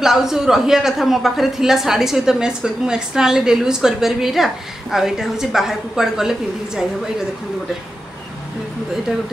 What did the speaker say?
Blouse ରହିବା କଥା ମୋ ପାଖରେ ଥିଲା, ଶାଢ଼ୀ ସହିତ ମ୍ୟାଚ୍ କରିକି ମୁଁ ଏକ୍ସଟ୍ରା ଆଣିଲେ ଡେଲି ୟୁଜ୍ କରିପାରିବି ଏଇଟା। ଆଉ ଏଇଟା ହେଉଛି ବାହାରକୁ କୁଆଡ଼େ ଗଲେ ପିନ୍ଧିକି ଯାଇହେବ। ଏଇଟା ଦେଖନ୍ତୁ ଗୋଟେ, ଦେଖନ୍ତୁ ଏଇଟା ଗୋଟେ।